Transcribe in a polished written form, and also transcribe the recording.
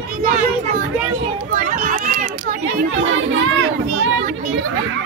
49, 40, 41, 42, 43, 44.